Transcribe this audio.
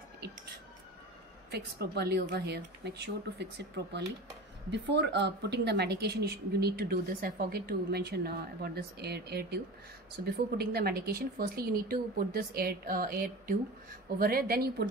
It fixed properly over here. Make sure to fix it properly. Before putting the medication, you need to do this. I forget to mention about this air tube. So before putting the medication, firstly you need to put this air tube over here. Then you put